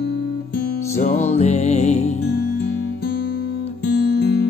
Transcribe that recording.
Zole.